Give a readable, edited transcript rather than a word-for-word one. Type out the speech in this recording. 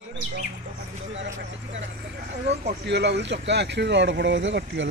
କଟିଗଲା ବୋଧେ ଚକା, ଆକ୍ସିଡେଣ୍ଟ, ରଡ଼ ଫଡ଼ ବୋଧେ କଟିଗଲା।